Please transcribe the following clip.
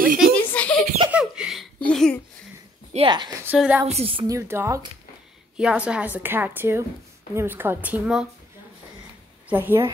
What did you say? Yeah, so that was his new dog. He also has a cat too. His name is called Timo. Is that here?